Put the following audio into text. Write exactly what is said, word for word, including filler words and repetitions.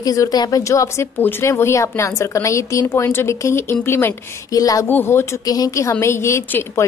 की जरूरत है। यहाँ पे जो आपसे पूछ रहे हैं वही आपने आंसर करना है। ये तीन पॉइंट जो लिखे हैं ये इम्प्लीमेंट, ये लागू हो चुके हैं कि हमें ये।